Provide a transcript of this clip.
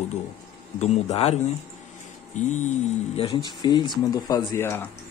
Do mudário, né? E a gente fez, mandou fazer a.